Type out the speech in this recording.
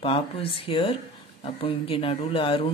Papu is here. அப்போ இங்கே நடுவில் அருண்.